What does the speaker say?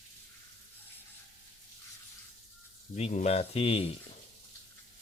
วิ่งมาที่